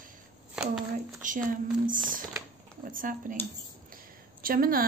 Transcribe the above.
All right, Gems. What's happening? Gemini.